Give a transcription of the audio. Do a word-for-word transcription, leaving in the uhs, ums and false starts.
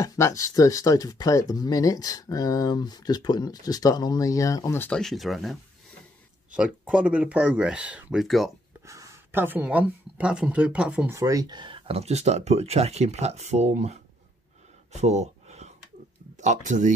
That's the state of play at the minute. Um, just putting, just starting on the uh, on the stations right now. So quite a bit of progress. We've got platform one, platform two, platform three, and I've just started putting a track in platform four up to the.